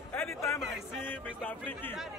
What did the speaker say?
Anytime I see Mr. Freaky.